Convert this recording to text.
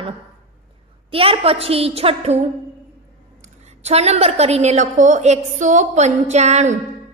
ત્યાર પછી છઠ્ઠું, 6 નંબર કરીને લખો 195.